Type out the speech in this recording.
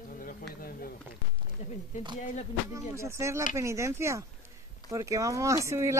Vamos a hacer la penitencia, porque vamos a subir la